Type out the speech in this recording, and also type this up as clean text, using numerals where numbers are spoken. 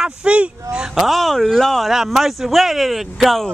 Feet. Oh, Lord, have mercy. Where did it go?